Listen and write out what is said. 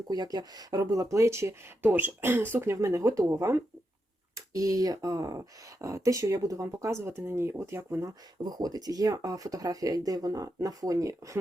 Як я робила плечі. Тож, сукня в мене готова. І те, що я буду вам показувати на ній, от як вона виходить. Є фотографія, де вона на фоні.